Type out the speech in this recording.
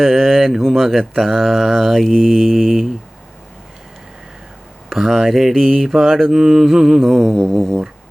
Parody പാടുന്നോർ.